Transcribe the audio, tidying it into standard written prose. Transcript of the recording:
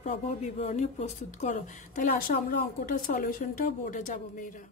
প্রবাহ বিবরণী প্রস্তুত করো। তাহলে আসো আমরা অঙ্কটা সলিউশনটা বোর্ডে যাব মেয়েরা।